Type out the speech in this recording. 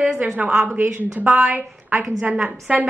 There's no obligation to buy. I can send